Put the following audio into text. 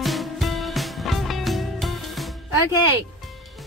Okay.